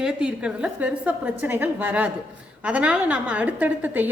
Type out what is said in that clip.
சேர்த்தி இருக்கிறதுல பெருசாக பிரச்சனைகள் வராது. அதனால் நம்ம அடுத்தடுத்த தையல்.